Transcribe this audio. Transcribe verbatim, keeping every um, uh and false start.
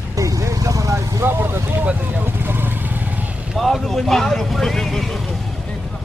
ஏய், இங்க பாரு, சிவா படத்தை தூக்கி பார்த்திருக்கியா? பாகுபலி.